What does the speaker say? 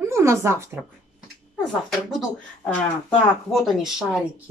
Ну, на завтрак. На завтрак буду. Так, вот они, шарики.